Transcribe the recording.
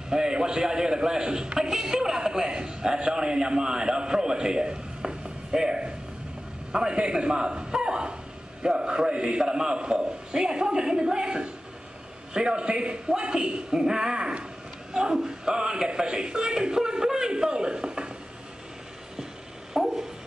Hey, what's the idea of the glasses? I can't see without the glasses. That's only in your mind. I'll prove it to you. Here. How many teeth in his mouth? Four. You're crazy. He's got a mouthful. See, I told you I need the glasses. See those teeth? What teeth? Nah. Oh. Go on, get busy. I can pull it blindfolded. Oh.